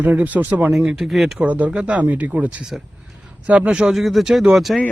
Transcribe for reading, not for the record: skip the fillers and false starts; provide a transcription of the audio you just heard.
Alternative source of earning একটি create করা দরকার, তা আমি এটি করেছি স্যার। স্যার আপনার সহযোগিতা চাই, দোয়া চাই।